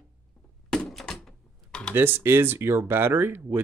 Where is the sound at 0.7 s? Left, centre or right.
Centre.